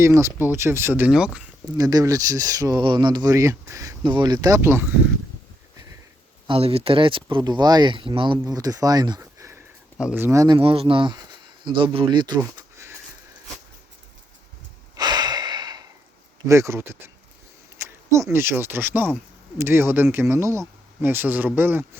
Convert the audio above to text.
І в нас получився деньок, не дивлячись, що на дворі доволі тепло, але вітерець продуває і мало би бути файно. Але з мене можна добру літру викрутити. Ну, нічого страшного, 2 годинки минуло, ми все зробили.